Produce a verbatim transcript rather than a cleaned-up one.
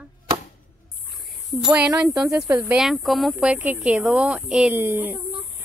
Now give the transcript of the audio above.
Bueno, entonces pues vean cómo fue que quedó el,